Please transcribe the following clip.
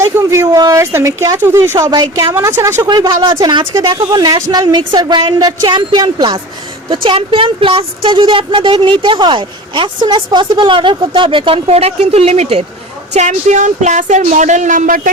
আলাইকুম ভিউয়ার্স, আমি কেয়া চৌধুরী। সবাই কেমন আছেন? আশা করি ভালো আছেন। আজকে দেখাবো national mixer grinder champion plus. তো চ্যাম্পিয়ন প্লাসটা যদি আপনাদের নিতে হয়, as soon as possible order করতে হবে, কারণ প্রোডাক্ট কিন্তু লিমিটেড। চ্যাম্পিয়ন প্লাসের মডেল নাম্বারটা।